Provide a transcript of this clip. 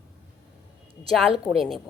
জাল করে নেব।